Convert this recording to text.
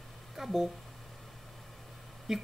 Acabou. E